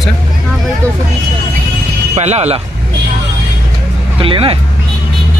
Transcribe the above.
हाँ वही 220 वाला। पहला वाला तो लेना है।